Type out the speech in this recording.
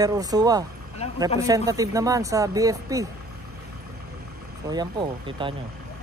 Ursua, representative naman sa BFP. So yan po, kita nyo.